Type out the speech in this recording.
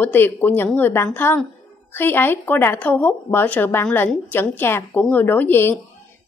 Tiệc của những người bạn thân. Khi ấy cô đã thu hút bởi sự bản lĩnh chững chạc của người đối diện.